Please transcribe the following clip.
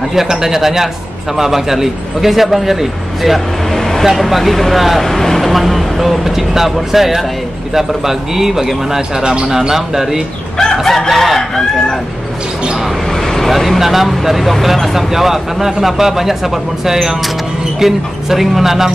Nanti akan tanya-tanya sama Bang Charlie. Oke, siap Bang Charlie. Siap. Kita berbagi kepada teman-teman atau pecinta bonsai ya. Kita berbagi bagaimana cara menanam dari asam Jawa. Dongkelan. Nah, dari menanam dari dongkelan asam Jawa. Karena kenapa banyak sahabat bonsai yang mungkin sering menanam